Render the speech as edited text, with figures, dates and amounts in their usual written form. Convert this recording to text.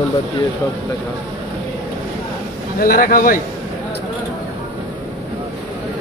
Number দিয়ে সব লেখা। রাখা ভাই।